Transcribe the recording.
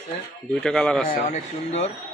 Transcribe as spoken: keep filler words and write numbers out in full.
দুইটা কালার আছে। হ্যাঁ, অনেক সুন্দর।